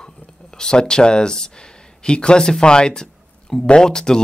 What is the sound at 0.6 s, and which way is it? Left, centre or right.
Speech, centre.